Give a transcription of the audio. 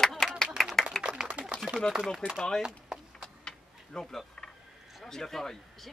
Tu peux maintenant préparer l'emplâtre et l'appareil.